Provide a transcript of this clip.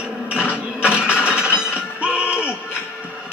Boo!